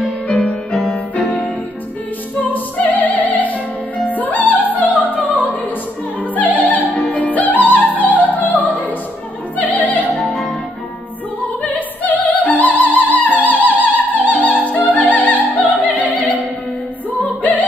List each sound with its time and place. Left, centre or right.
1.1 s music: left
2.4 s opera: left
4.0 s music: left
6.3 s opera: left
9.6 s music: left
11.6 s music: left
14.3 s opera: left